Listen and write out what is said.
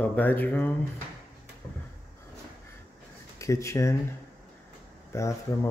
A bedroom, kitchen, bathroom.